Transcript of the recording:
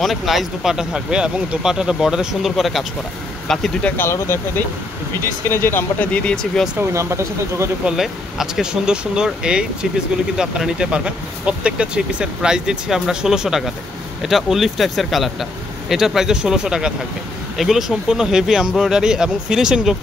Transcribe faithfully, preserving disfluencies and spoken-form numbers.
অনেক নাইস দোপাটা থাকবে এবং দোপাটাটা বর্ডারে সুন্দর করে কাজ করা। বাকি দুইটা কালারও দেখা দিই। ভিডিও স্ক্রিনে যে নাম্বারটা দিয়ে দিয়েছি ভিউয়ার্সরা, ওই নাম্বারটার সাথে যোগাযোগ করলে আজকে সুন্দর সুন্দর এই থ্রি পিসগুলো কিন্তু আপনারা নিতে পারবেন। প্রত্যেকটা থ্রি পিসের প্রাইস দিচ্ছি আমরা ষোলোশো টাকাতে। এটা অলিভ টাইপসের কালারটা, এটার প্রাইসও ষোলোশো টাকা থাকবে। এগুলো সম্পূর্ণ হেভি এমব্রয়ডারি এবং ফিনিশিং যুক্ত।